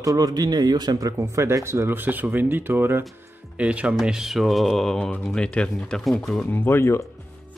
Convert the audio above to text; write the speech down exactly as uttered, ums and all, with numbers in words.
L'ordine io sempre con FedEx dello stesso venditore e ci ha messo un'eternità. Comunque non voglio.